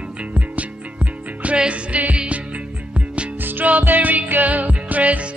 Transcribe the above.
Christine, strawberry girl, Christine.